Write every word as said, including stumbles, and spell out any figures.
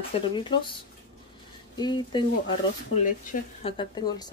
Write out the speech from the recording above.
Servirlos. Y tengo arroz con leche. Acá tengo el